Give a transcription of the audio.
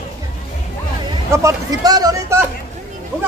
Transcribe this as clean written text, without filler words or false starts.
A participar ahorita. Un